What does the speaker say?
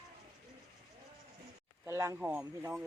กำลังหอมพี่น้อง.